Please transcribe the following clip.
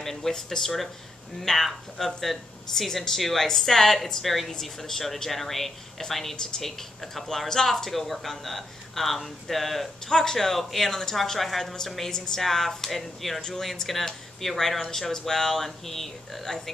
And with the sort of map of the season 2 I set, it's very easy for the show to generate if I need to take a couple hours off to go work on the talk show. And on the talk show, I hired the most amazing staff, and you know, Julian's gonna be a writer on the show as well, and he, I think,